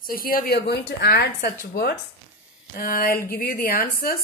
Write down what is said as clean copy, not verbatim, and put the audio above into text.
So here we are going to add such words. I'll give you the answers.